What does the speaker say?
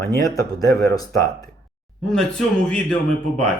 Монета буде виростати. Ну, на цьому відео ми побачимо.